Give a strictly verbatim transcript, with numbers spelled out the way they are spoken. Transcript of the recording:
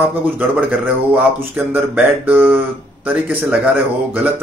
आपका कुछ गड़बड़ कर रहे हो, आप उसके अंदर बैड तरीके से लगा रहे हो, गलत।